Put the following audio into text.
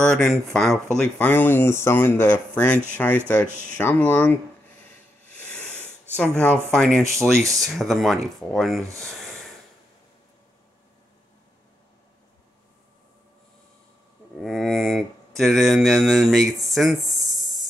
And finally summoned the franchise that Shyamalan somehow financially had the money for. And didn't and then make sense.